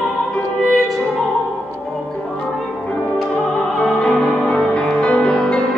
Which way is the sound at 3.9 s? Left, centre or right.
Centre.